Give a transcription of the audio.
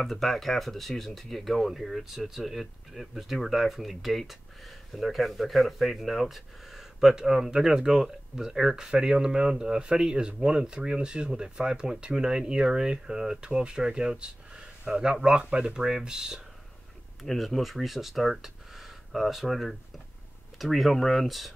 The back half of the season to get going here. It was do or die from the gate, and they're kind of fading out. But they're going to go with Erick Fedde on the mound. Fedde is 1-3 on the season with a 5.29 ERA, 12 strikeouts. Got rocked by the Braves in his most recent start. Surrendered 3 home runs.